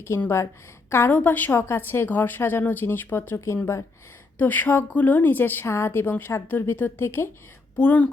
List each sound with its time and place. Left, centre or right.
0.1 s a woman's voice: left
1.1 s a woman's voice: left
1.5 s a woman's voice: left
4.4 s a woman's voice: left